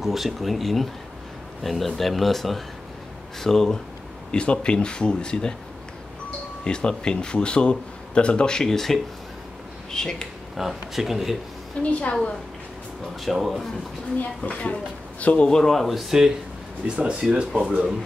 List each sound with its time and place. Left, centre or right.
0.0 s speech: centre
4.3 s speech: centre
6.6 s speech: centre
10.6 s speech: centre
11.8 s speech: left
13.2 s speech: centre
14.4 s speech: left
15.4 s speech: centre
16.8 s speech: centre